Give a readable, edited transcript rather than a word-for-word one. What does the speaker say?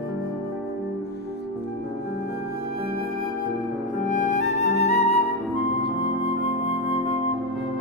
(no speech)